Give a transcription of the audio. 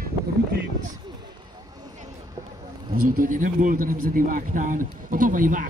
Rutint. Azóta ugye nem volt a nemzeti vágtán, a tavalyi vágtán.